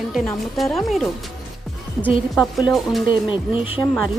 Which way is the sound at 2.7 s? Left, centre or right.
Centre.